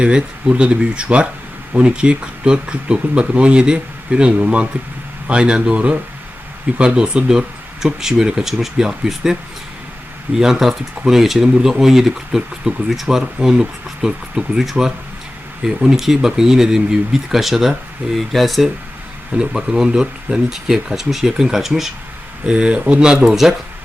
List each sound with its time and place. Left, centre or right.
0.0 s speech: centre
19.3 s speech: centre
22.4 s speech: right
23.3 s speech: centre